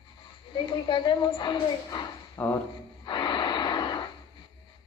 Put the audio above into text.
नहीं कोई कहते है मौसम। और।